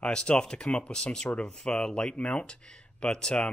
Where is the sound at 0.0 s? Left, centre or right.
Centre.